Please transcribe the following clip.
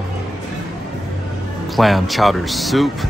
Clam chowder soup.